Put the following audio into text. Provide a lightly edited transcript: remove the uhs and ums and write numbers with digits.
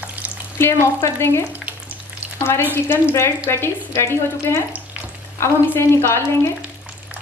Flame of कर देंगे। हमारे chicken bread patties ready हो चुके हैं। अब हम इसे निकाल लेंगे।